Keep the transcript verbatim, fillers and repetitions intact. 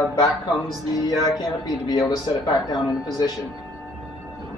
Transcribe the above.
Back comes the uh, canopy to be able to set it back down into position.